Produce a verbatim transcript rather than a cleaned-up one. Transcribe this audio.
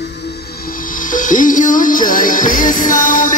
Đi giữa trời khuya sao.